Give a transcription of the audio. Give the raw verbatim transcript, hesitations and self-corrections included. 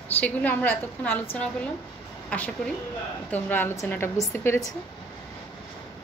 সেগুলো আমরা এতক্ষণ আলোচনা করলাম। আশা করি তোমরা আলোচনাটা বুঝতে পেরেছো।